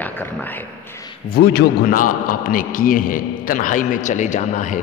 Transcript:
करना है? वो जो गुनाह आपने किए हैं, तन्हाई में चले जाना है।